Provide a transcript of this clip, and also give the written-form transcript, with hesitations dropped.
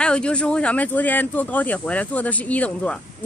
还有就是我小妹昨天坐高铁回来，坐的是一等座。